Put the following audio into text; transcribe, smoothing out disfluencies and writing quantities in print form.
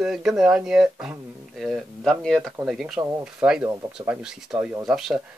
Generalnie dla mnie taką największą frajdą w obcowaniu z historią zawsze